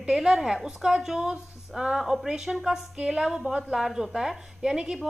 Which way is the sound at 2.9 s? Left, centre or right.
Centre.